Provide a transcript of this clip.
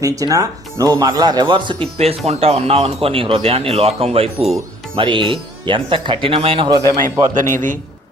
ప్రయత్నించినా నువ్వు మరలా రివర్స్ తిప్పేసుకుంటా ఉన్నావు అనుకో నీ హృదయాన్ని లోకం వైపు, మరి ఎంత కఠినమైన హృదయం అయిపోద్ది నీది.